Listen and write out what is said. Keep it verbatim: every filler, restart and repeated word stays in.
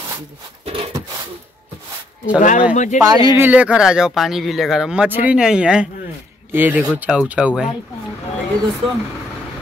चलो मैं पानी भी लेकर आ जाओ, पानी भी लेकर आओ, मछली नहीं है। ये देखो चाऊ चाऊ है। देखिए दोस्तों।